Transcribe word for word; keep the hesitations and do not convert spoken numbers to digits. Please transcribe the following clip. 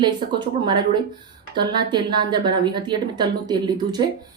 લઈ શકો છો, પણ મારા જોડે તલના તેલના અંદર બનાવી હતી એટલે મેં તલનું તેલ લીધું છે.